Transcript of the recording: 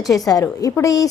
చేశారు. ఇప్పుడు ఈ